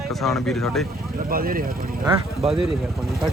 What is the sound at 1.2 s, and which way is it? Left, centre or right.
Speech, right.